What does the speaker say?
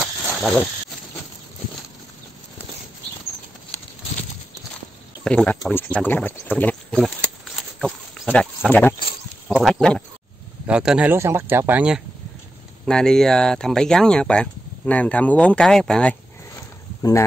Rồi kênh Hai Lúa Săn Bắt chào các bạn nha. Nay đi thăm bẫy rắn nha các bạn. Nay mình thăm có 4 cái các bạn ơi. Mình.